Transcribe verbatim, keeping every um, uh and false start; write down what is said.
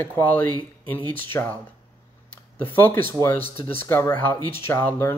Quality in each child. The focus was to discover how each child learns.